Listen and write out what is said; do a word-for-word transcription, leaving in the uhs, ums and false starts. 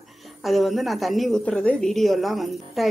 அது வந்து நான் தண்ணி ஊற்றுறது வீடியோலாம் வந்து.